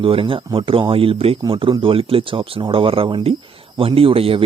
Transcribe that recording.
வருங்க. மற்றும் oil break மற்றும் டுவல் கிளச் ஆப்ஷனோட வர்ற வண்டி. வண்டியுடைய